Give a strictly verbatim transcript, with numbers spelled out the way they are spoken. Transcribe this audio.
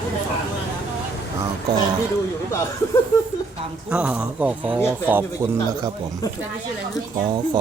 อ่าก็ พี่ดูอยู่หรือเปล่า อ่าก็ขอขอบคุณนะครับผม ขอขอ